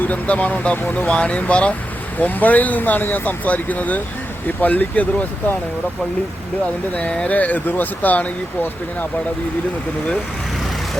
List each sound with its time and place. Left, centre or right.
0.0 s speech: left
1.0 s speech: centre
6.9 s speech: centre